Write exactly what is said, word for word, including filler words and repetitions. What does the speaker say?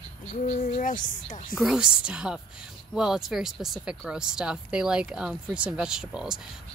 Gross stuff. Gross stuff. Well, it's very specific gross stuff. They like um, fruits and vegetables.